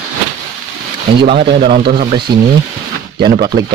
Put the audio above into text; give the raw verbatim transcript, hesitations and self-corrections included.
Thank you banget yang udah nonton sampai sini. Jangan lupa klik.